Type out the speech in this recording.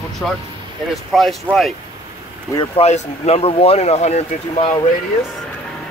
Truck, and it's priced right. We are priced number one in a 150-mile radius.